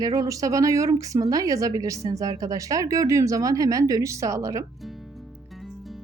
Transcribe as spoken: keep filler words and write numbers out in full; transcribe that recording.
Olursa bana yorum kısmından yazabilirsiniz arkadaşlar. Gördüğüm zaman hemen dönüş sağlarım.